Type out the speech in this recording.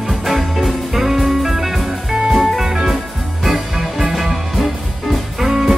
(no speech)